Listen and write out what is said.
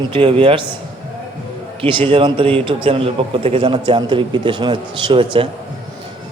প্রিয় ভিউয়ার্স, কৃষিজের অন্তরে ইউটিউব চ্যানেলের পক্ষ থেকে জানাচ্ছি আন্তরিক প্রীতি শুভেচ্ছা।